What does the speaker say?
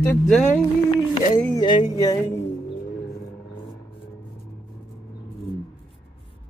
Today. Hey, hey, hey.